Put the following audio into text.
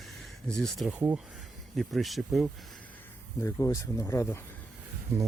Зі страху і прищепив до якогось винограду.